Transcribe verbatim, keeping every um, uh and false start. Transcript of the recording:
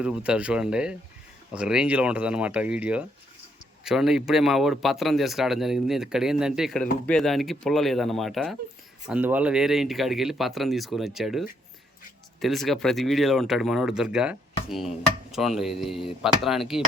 రుబ్బుతారు చూడండి, ఒక రేంజ్లో ఉంటుంది అనమాట వీడియో. చూడండి, ఇప్పుడే మా వాడు పత్రం తీసుకురావడం జరిగింది. ఇక్కడ ఏంటంటే ఇక్కడ రుబ్బేదానికి పుల్ల లేదనమాట. అందువల్ల వేరే ఇంటికాడికి వెళ్ళి పత్రం తీసుకొని వచ్చాడు. తెలుసుగా, ప్రతి వీడియోలో ఉంటాడు మనోడు దుర్గా. చూడండి, ఇది పత్రానికి.